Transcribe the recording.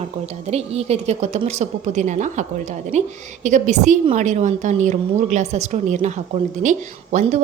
ಮಾಡ್ಕೊಳ್ತಾ ಇದ್ದೀನಿ. ಈಗ ಇದಕ್ಕೆ ಕೊತ್ತಂಬರಿ ಸೊಪ್ಪು, ಪುದೀನಾನ ಹಾಕ್ಕೊಳ್ತಾ ಇದ್ದೀನಿ. ಈಗ ಬಿಸಿ ಮಾಡಿರುವಂಥ ನೀರು 3 ಗ್ಲಾಸಷ್ಟು ನೀರನ್ನ ಹಾಕ್ಕೊಂಡಿದ್ದೀನಿ. 1.